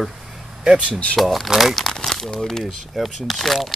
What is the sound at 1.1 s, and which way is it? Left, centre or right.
Speech, centre.